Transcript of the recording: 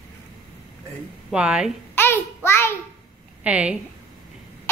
A. Y. A. Y. A.